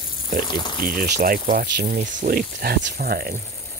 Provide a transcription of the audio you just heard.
But if you just like watching me sleep, that's fine.